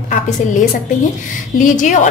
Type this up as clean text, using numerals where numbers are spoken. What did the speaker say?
आप इसे ले सकते हैं, लीजिए। और